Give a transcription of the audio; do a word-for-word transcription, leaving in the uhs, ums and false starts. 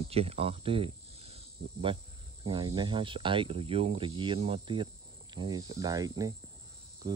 ចេះអស់ទេ បេះថ្ងៃនេះហើយ ស្អែករយងរយានមកទៀតហើយ។ ស្ដែកនេះ។